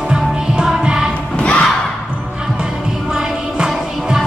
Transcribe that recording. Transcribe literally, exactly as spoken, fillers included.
Grumpy or mad. No! Not gonna be whiny, judgy,